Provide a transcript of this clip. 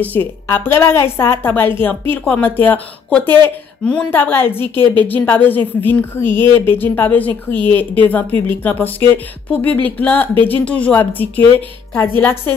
Mesye, aprè bagay sa, ta pral gen anpil kòmantè kote moun ta pral di ke Bedjine pa bezwen vin kriye, Bedjine pa bezwen kriye devan piblik lan, paske pou piblik lan, Bedjine toujou ap di ke Kadilak se.